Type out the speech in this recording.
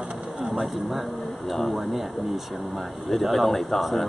หมายถึงว่าทัวร์เนี่ยมีเชียงใหม่ แล้วเดี๋ยวไปตรงไหนต่อฮะ